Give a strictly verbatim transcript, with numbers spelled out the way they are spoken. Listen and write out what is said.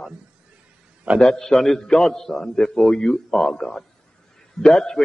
And that son is God's son, therefore you are God. That's when